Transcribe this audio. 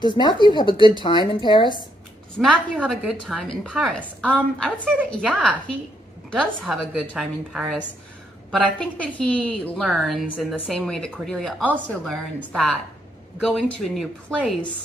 Does Matthew have a good time in Paris? Does Matthew have a good time in Paris? I would say that, yeah, he does have a good time in Paris. But I think that he learns in the same way that Cordelia also learns that going to a new place